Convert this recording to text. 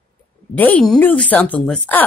They knew something was up.